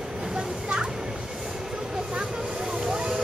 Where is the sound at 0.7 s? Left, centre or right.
Centre.